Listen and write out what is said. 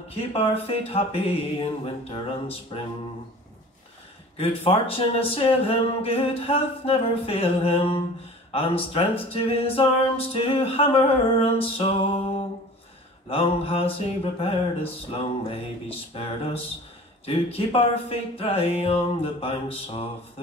Keep our feet happy in winter and spring. Good fortune assail him, good health never fail him, and strength to his arms to hammer and saw. Long has he repaired us, long may he be spared us, to keep our feet dry on the banks of the